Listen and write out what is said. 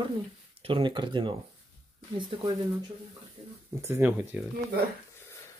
Чорний кардинал. Есть такое вино, черный кардинал. Це з нього делають. Ну да.